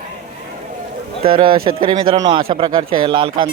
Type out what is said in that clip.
तर शेतकरी मित्रांनो, अशा प्रकारचे लाल कांदे.